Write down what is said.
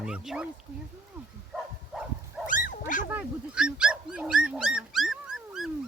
Дениску, я знаю. А давай будеш. Ні, ні, ні, ні, давай.